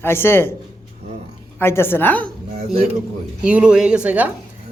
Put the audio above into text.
আইছে, আইতাছে না, ইউলো হয়ে গেছে গা।